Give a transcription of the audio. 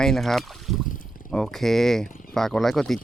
นะครับ โอเค ฝากกดไลค์กดติด